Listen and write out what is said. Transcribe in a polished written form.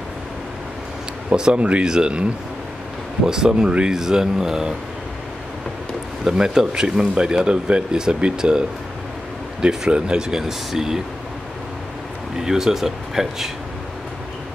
For some reason, the method of treatment by the other vet is a bit different. As you can see, he uses a patch.